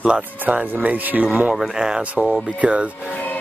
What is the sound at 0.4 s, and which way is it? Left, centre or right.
Speech, right.